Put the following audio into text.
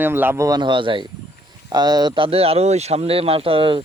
লাভবান হওয়া যায়। তাদের আরও ওই সামনে মালটার।